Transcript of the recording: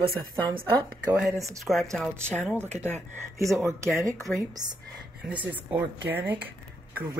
Us a thumbs up. Go ahead and subscribe to our channel. Look at that. These are organic grapes, and this is organic grape.